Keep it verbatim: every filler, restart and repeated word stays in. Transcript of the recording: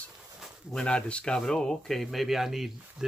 When I discovered, oh, okay, maybe I need this.